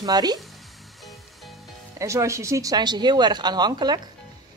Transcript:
Marie. En zoals je ziet zijn ze heel erg aanhankelijk.